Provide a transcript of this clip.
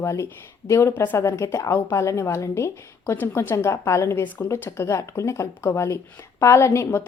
దేవుడు ప్రసాదానికి అయితే ఆవు పాలని వాలండి. కొంచెం కొంచెంగా పాలను వేసుకుంటూ చక్కగా అటుకుల్ని కలుపుకోవాలి. పాలన్నీ మొత్తం.